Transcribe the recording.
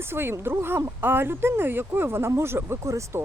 Своїм другом, а людиною, якою вона може використовувати.